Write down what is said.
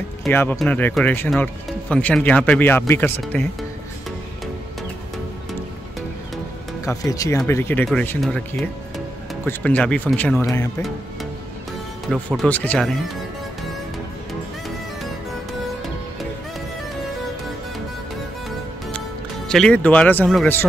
कि आप अपना डेकोरेशन और फंक्शन यहाँ पे भी आप भी कर सकते हैं। काफ़ी अच्छी यहाँ पे देखिए डेकोरेशन हो रखी है, कुछ पंजाबी फंक्शन हो रहा है यहाँ पे, लोग फ़ोटोज़ खिंचा रहे हैं। चलिए दोबारा से हम लोग रेस्टोरेंट।